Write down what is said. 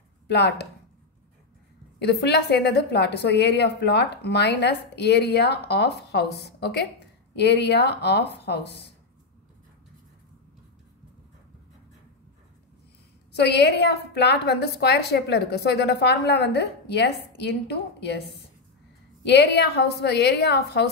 Plot. இது ஃபுல்லாக சேர்ந்தது plot. So area of plot minus area of house. Okay, area of house. So area of plot வந்து square ஷேப்பில் இருக்குது. So இதோட formula வந்து S into S. Area of house.